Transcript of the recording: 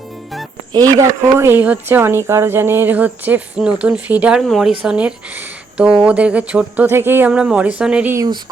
এই দেখো, এই হচ্ছে অনিক আরজানের হচ্ছে নতুন ফিডার মরিসনের। তো ওদেরকে ছোট্ট থেকেই আমরা মরিসনেরই ইউজ।